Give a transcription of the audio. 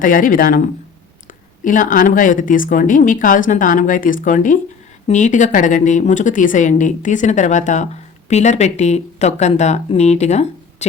తయారీ విధానం: ఇలా ఆనపకాయ అయితే తీసుకోండి. మీకు కావాల్సినంత ఆనపకాయ తీసుకోండి. నీట్గా కడగండి, ముచుకు తీసేయండి. తీసిన తర్వాత పీలర్ పెట్టి తొక్కంతా నీట్గా.